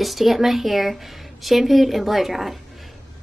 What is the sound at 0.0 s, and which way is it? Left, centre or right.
Speech, centre.